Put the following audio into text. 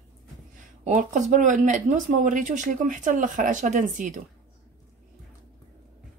والقزبر والمعدنوس ما وريتوش لكم حتى الآخر اش غادا نزيدو.